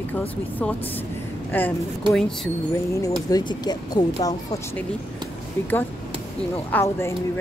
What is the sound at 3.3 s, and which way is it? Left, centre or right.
A woman's voice, centre.